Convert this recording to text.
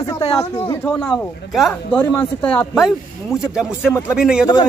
मानसिकता है आपकी, हिट हो ना हो। क्या दोहरी मानसिकता है आपकी? भाई मुझे जब मुझसे मतलब ही नहीं है तो।